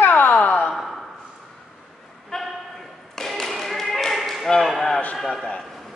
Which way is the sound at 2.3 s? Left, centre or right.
Centre.